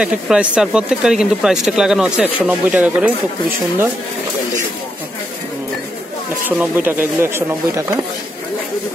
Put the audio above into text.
এক এক প্রাইস, তার প্রত্যেকটারই কিন্তু প্রাইস ট্যাগ লাগানো আছে 190 টাকা করে। তো খুবই সুন্দর, 190 টাকা, এগুলো 190 টাকা।